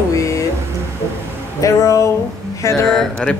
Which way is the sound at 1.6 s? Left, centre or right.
Left.